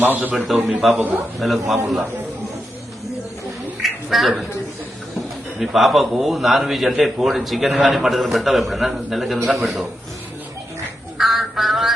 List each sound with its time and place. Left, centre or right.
0.0 s a man's voice: right
0.3 s a man's voice: centre
0.9 s a man's voice: right
1.4 s a man's voice: centre
3.8 s a sound: centre
5.5 s a man's voice: centre
11.2 s a sound: centre